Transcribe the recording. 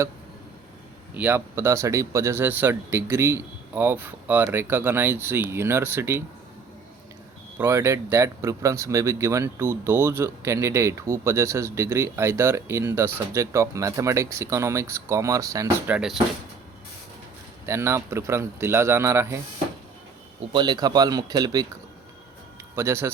या पदासाठी possesses a degree of a recognized university, provided that preference may be given to those candidate who possesses degree either in the subject of mathematics, economics, commerce and statistics. त्यांना preference दिला जाणार आहे. उपलेखापाल मुख्यलिपिक possesses.